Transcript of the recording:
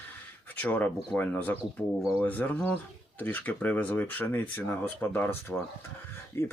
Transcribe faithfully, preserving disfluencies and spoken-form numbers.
Вчора буквально закуповували зерно, трішки привезли пшениці на господарство. І